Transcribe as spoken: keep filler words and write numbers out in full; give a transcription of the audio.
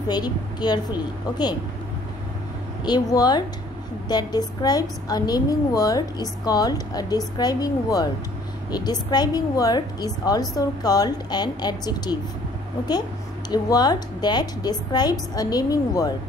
Very carefully. Okay. A word that describes a naming word is called a describing word. A describing word is also called an adjective. Okay. A word that describes a naming word.